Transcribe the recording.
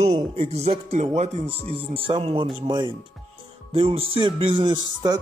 Know exactly what is in someone's mind. They will see a business start.